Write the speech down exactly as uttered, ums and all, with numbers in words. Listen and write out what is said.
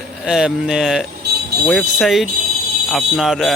Website আপনার।